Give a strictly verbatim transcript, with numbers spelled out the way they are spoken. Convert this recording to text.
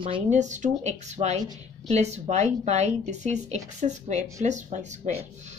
Minus two x y plus y by this is x square plus y square.